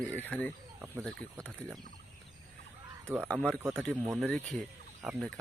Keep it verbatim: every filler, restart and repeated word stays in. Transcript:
এখানে আপনাদেরকে কথা দিলাম। তো আমার কথাটি মনে রেখে আপনি।